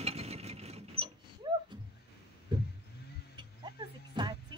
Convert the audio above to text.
Sure. That was exciting.